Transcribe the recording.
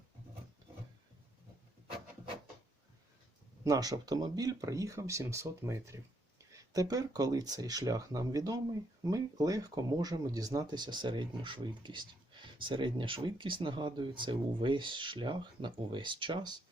Наш автомобіль проїхав 700 метрів. Тепер, коли цей шлях нам відомий, ми легко можемо дізнатися середню швидкість. Середня швидкість, нагадую, це увесь шлях на увесь час.